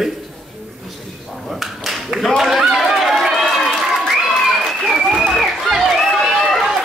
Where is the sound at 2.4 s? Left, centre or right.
Centre.